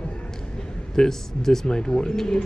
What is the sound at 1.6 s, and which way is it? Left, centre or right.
Speech, left.